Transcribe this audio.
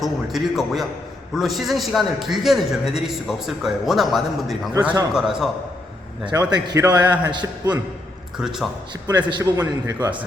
도움을 드릴 거고요. 물론 시승 시간을 길게는 좀 해드릴 수가 없을 거예요. 워낙 많은 분들이 방문하실 그렇죠. 거라서. 네. 제가 볼 땐 길어야 한 10분, 그렇죠. 10분에서 15분이 될 것 같습니다.